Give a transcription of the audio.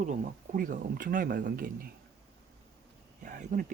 막 구리가 엄청나게 많이 감겨 있네. 야, 이거는.